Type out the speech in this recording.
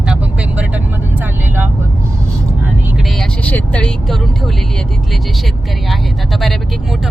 आपण पेम्बर्टन मधून चाललेलो आहोत आणि इकडे अशी शेततळी करून ठेवलेली आहे. तिथले जे शेतकरी आहेत, आता बऱ्यापैकी एक मोठं.